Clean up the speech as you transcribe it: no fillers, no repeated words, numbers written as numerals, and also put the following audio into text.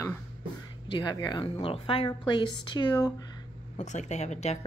You do have your own little fireplace too. Looks like they have a deck.